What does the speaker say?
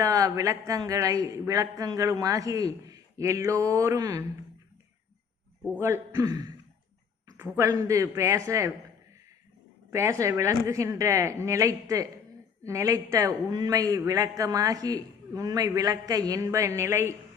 விளக்கங்களுமாகி எல்லோரும் புகழ்ந்து பேச விளங்குகின்ற நிலைத்த உண்மை விளக்கமாகி உண்மை விளக்க இன்ப நிலை.